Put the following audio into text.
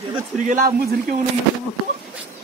छिर्केला मुझिर्के उनु।